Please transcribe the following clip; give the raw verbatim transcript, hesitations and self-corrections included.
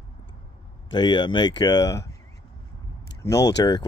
They uh, make uh, military equipment.